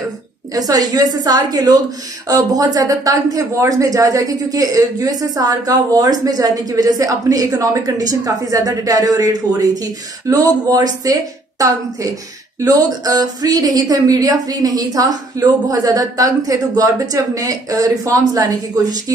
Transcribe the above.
Sorry USSR के लोग बहुत ज्यादा तंग थे वॉर्स में जा जाके, क्योंकि यूएसएसआर का वॉर्स में जाने की वजह से अपनी इकोनॉमिक कंडीशन काफी ज्यादा डिटेरियोरेट हो रही थी। लोग वॉर्स से तंग थे, लोग फ्री नहीं थे, मीडिया फ्री नहीं था, लोग बहुत ज्यादा तंग थे। तो गोर्बाचेव ने रिफॉर्म्स लाने की कोशिश की।